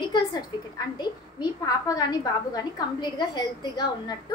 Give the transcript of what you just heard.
Medical certificate అంటే మీ పాప కానీ బాబు కానీ కంప్లీట్గా హెల్తీగా ఉన్నట్టు.